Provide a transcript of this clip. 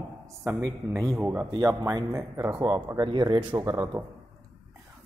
Submit नहीं होगा। तो ये आप माइंड में रखो आप, अगर ये रेड शो कर रहा तो।